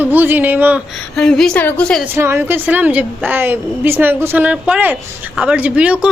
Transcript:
বুঝি নাই মা, আমি বিছানা গুছাইতেছিলাম, আমি কইছিলাম যে বিছানা গুছানোর পরে আবার যে ভিডিও।